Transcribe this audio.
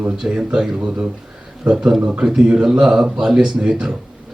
ಜಯಂತ್ ಆಗಿರ್ಬೋದು, ರತನ್, ಕೃತಿ, ಇವರೆಲ್ಲ ಬಾಲ್ಯ ಸ್ನೇಹಿತರು.